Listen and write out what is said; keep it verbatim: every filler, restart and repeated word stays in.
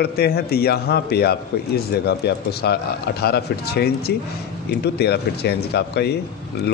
करते हैं तो यहाँ पे आपको इस जगह पे आपको अठारह फीट छः इंची इंटू तेरह फीट छः इंच का आपका ये।